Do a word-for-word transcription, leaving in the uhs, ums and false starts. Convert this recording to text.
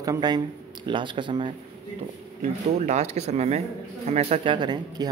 कम time है, last का समय है, तो तो लास्ट के समय में हम ऐसा क्या करें कि।